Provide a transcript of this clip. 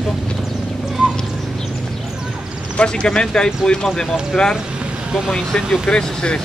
Básicamente ahí pudimos demostrar cómo incendio crece, se